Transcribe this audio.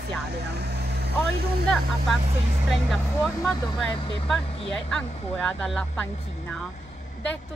Højlund, apparso in splendida forma, dovrebbe partire ancora dalla panchina. Detto